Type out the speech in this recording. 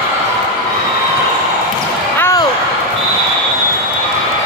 Out.